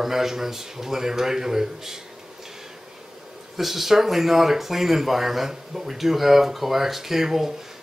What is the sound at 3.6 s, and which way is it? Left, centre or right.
Speech, centre.